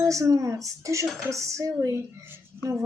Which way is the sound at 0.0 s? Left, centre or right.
Right.